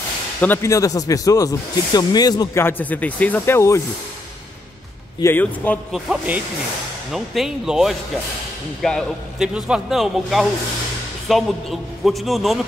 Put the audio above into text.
Então, na opinião dessas pessoas, tinha que ser o mesmo carro de 66 até hoje. E aí eu discordo totalmente, gente. Não tem lógica. Um carro, tem pessoas que falam: não, o carro só mudou, continua o nome.